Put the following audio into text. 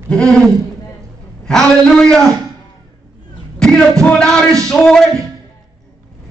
Hallelujah. Peter pulled out his sword.